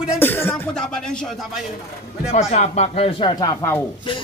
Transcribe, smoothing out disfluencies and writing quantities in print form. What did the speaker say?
Dem sit down and cut off dem shirt off a yuh, you know. Cut off back her shirt off a who?